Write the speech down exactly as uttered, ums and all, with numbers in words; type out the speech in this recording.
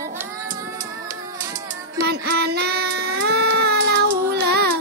Man ana.